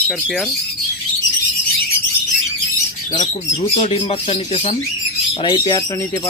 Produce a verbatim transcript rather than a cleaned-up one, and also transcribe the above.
Pair. যারা খুব দ্রুত ডিম বাচ্চা নিতে চান, তারা এই পেয়ারটা নিতে পারেন।